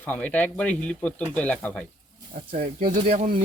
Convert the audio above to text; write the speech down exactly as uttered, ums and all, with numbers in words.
Farm, এটা একবারে হিলি প্রত্যন্ত এলাকা ভাই। আচ্ছা, কেউ যদি এখন।